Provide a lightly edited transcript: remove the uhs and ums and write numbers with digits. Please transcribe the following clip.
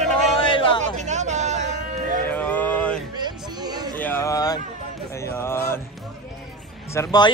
Oy, ayun. Ayun. Ayun. Sir Boy.